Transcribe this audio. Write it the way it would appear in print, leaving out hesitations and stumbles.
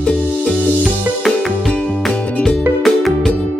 (no speech)